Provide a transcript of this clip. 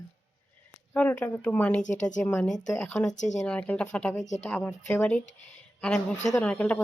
কারণ ওটা একটু মানি, যেটা যে মানে। তো এখন হচ্ছে যে নারকেলটা ফাটাবে, যেটা আমার ফেভারিট। আর আমি ভাবছি তো নারকেলটা।